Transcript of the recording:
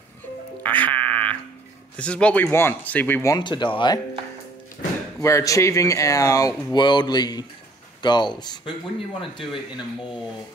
Aha! This is what we want. See, we want to die. We're achieving our worldly goals. But wouldn't you want to do it in a more